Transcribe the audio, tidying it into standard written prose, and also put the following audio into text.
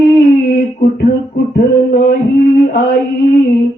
कुठ कुठ नाही आई.